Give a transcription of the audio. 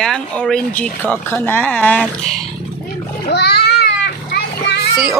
Ang orangey coconut. Si